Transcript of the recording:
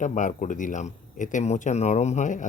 বার করে দিলাম। এতে মোচা নরম হয়।